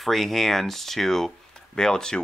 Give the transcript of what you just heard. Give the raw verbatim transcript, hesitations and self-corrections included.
Free hands to be able to.